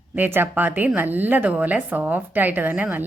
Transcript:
ചപ്പാത്തി നല്ലതുപോലെ സോഫ്റ്റായിട്ട് തന്നെ നല്ല